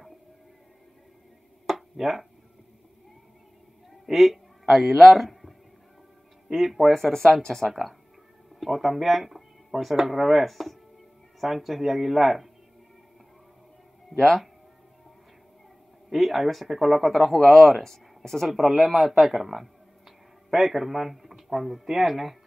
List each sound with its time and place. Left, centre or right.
1.7 s a sound: centre
4.0 s a sound: centre
4.9 s speech: centre
6.5 s a man's voice: centre
7.1 s speech: centre
8.5 s a man's voice: centre
14.1 s speech: centre
16.1 s a man's voice: centre
18.5 s a man's voice: centre
19.3 s a sound: centre
21.8 s speech: centre